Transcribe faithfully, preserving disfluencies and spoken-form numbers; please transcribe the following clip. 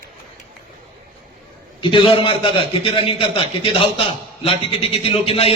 किती जोर मारता का? किती रनिंग करता? किती धावता? लाठी किती किती लोकांना?